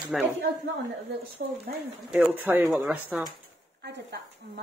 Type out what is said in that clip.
If you open that one, it'll spoil the main one. It'll tell you what the rest are. I did that.